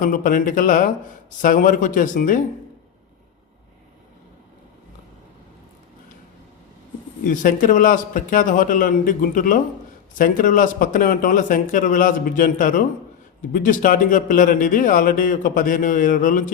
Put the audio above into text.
11, 12 కల్లా సగం వరకు వచ్చేసింది. ఇది శంకర్ విలాస్ ప్రఖ్యాత హోటల్ అండి గుంటూరులో. శంకర్ విలాస్ పక్కనే ఉండటం వల్ల శంకర్ విలాస్ బ్రిడ్జ్ అంటారు. బ్రిడ్జ్ స్టార్టింగ్లో పిల్లర్ అండి ఇది. ఆల్రెడీ ఒక 15-20 రోజుల నుంచి.